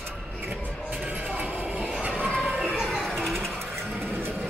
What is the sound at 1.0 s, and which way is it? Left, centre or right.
Music, right.